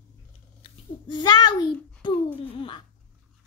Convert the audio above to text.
Zowie boom.